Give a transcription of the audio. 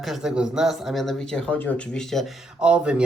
Każdego z nas, a mianowicie chodzi oczywiście o wymianę.